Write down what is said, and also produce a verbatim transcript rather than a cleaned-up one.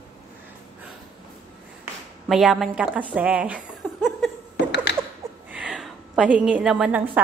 Mayaman ka kasi. Pahingi naman ng